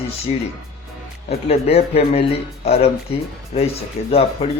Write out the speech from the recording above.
સીડી, એટલે બે ફેમિલી આરામથી રહી શકે. જો આ ફળિયું.